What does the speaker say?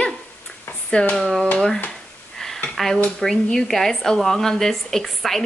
So I will bring you guys along on this exciting